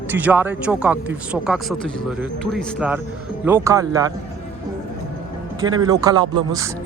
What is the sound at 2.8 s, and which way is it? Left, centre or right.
Speech, centre.